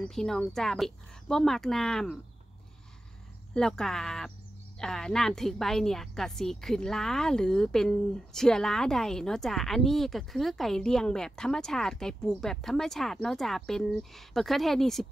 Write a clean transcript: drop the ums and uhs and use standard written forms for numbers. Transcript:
พี่น้องจ้า บ่มักน้ำ แล้วก็น้ำถืกใบเนี่ยก็สิขึ้นราหรือเป็นเชื้อราได้เนาะจ้า อันนี้ก็คือไก่เลี้ยงแบบธรรมชาติ ไก่ปลูกแบบธรรมชาติเนาะจ้า เป็นบักเขือเทศนี่สิ